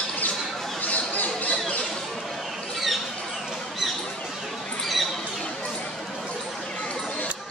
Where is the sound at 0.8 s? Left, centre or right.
Left.